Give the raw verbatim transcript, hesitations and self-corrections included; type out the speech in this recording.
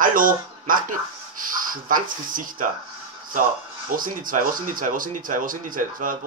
Hallo, macht ein Schwanzgesichter. So, wo sind die zwei? Wo sind die zwei? Wo sind die zwei? Wo sind die zwei?